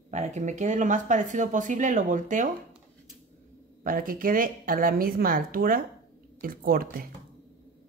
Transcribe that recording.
Para que me quede lo más parecido posible, lo volteo para que quede a la misma altura el corte.